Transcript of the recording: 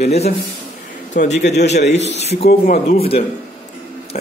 Beleza? Então a dica de hoje era isso. Se ficou alguma dúvida,